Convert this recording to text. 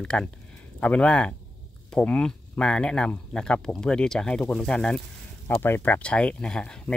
กัน เอาเป็นว่า ผมมาแนะนำนะครับ ผมเพื่อที่จะให้ทุกคนทุกท่านนั้น เอาไปปรับใช้นะฮะไม่